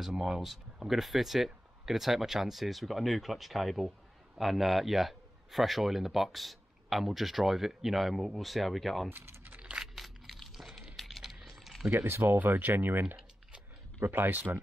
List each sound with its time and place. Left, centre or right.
0.0 s a man's voice: centre
9.1 s speech: right
9.5 s a sound: centre
9.9 s a sound: centre
11.9 s speech: right
14.0 s speech: right